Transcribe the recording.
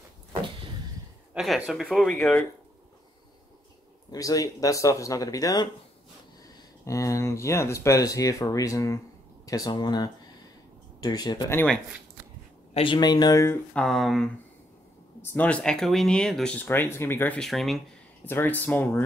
Okay, so before we go, obviously that stuff is not going to be done. And yeah, this bed is here for a reason, in case I want to do shit. But anyway, as you may know, it's not as echoey in here, which is great. It's going to be great for streaming. It's a very small room.